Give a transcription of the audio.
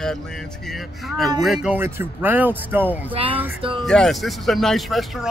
Badlands here. Hi. And we're going to Brownstones. Brownstones. Yes, this is a nice restaurant.